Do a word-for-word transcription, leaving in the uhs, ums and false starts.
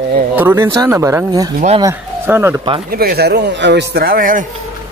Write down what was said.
Turunin sana barangnya. Di mana? Sana depan. Ini pakai sarung habis terawih kali.